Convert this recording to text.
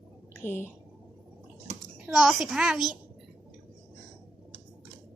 โอเค รอ15วิ